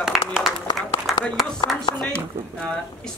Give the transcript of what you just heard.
र यो सँगसँगै।